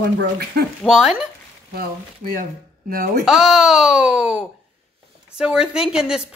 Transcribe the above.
One broke. One? Well, we have, no. Oh! So we're thinking this.